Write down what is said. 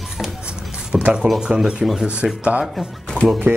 Vou estar colocando aqui no receptáculo. Coloquei